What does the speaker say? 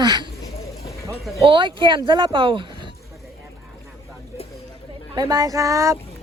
โอ้ยแขนซะละเปล่า บายบายครับ